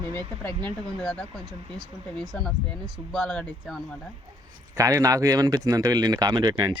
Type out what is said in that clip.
మేమైతే ప్రెగ్నెంట్గా ఉంది కదా, కొంచెం తీసుకుంటే వీసాన్ వస్తాయని సుబ్బు ఆలుగడ్డ ఇచ్చామన్నమాట. కానీ నాకు ఏమనిపిస్తుంది అంటే వీళ్ళు నిన్న కామెంట్ పెట్టిన.